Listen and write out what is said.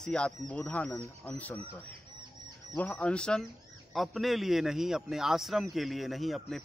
आत्मबोधानंद अनशन पर है। वह अनशन अपने लिए नहीं, अपने आश्रम के लिए नहीं, अपने